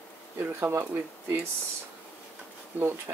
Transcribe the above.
It'll come up with this launchpad.